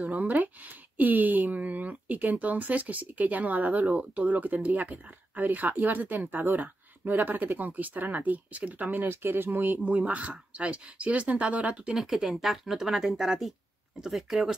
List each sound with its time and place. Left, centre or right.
0.0 s speech: right
10.1 s speech: right
11.9 s speech: centre